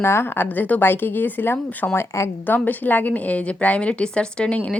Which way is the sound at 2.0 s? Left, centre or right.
Left.